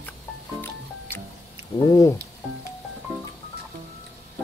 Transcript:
오.